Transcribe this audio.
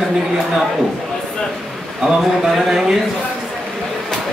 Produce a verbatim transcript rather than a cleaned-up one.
करने के लिए अपने आप को। अब हम वो गाना गाएंगे।